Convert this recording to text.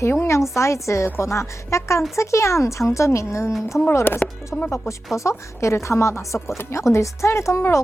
대용량 사이즈거나 약간 특이한 장점이 있는 텀블러를 선물 받고 싶어서 얘를 담아놨었거든요. 근데 이 스탠리 텀블러.